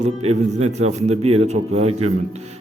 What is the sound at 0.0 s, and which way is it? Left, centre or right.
A man's voice, right.